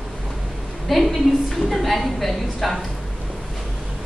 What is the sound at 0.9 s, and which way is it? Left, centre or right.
A woman's voice, centre.